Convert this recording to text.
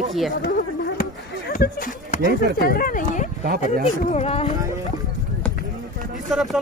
देखिए। यहीं पर चल रहा नहीं है। कहाँ पर? यहाँ घोड़ा है। इस तरफ।